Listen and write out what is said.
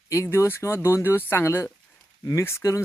एक दिवस किंवा 2 दिवस चांगलं मिक्स करून.